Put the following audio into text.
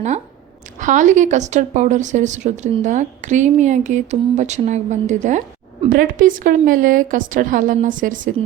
ಹಾಲಿಗೆ custard powder ಸೇರಿಸಿರೋದ್ರಿಂದ ಕ್ರೀಮಿಯಾಗಿ ತುಂಬ ಚೆನ್ನಾಗಿ ಬಂದಿದೆ. ಬ್ರೆಡ್ ಪೀಸ್ಗಳ ಮೇಲೆ ಕಸ್ಟರ್ಡ್ ಹಾಲನ್ನು ಸೇರಿಸಿದ.